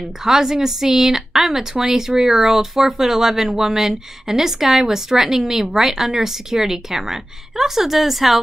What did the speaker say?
Causing a scene. I'm a 23-year-old, 4'11" woman, and this guy was threatening me right under a security camera. It also does help.